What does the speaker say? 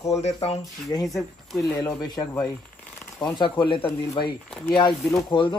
खोल देता हूँ, यहीं से कोई ले लो बेशक भाई। कौन सा खोल लें तंजील भाई? ये आज ब्लू खोल दूँ।